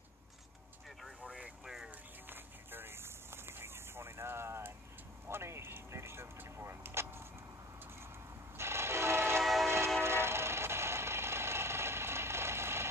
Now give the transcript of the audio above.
348 clear, CP 230, CP 229, 1 east, 8754.